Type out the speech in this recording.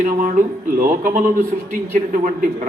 వాడు, లోకములను సృష్టించినటువంటి.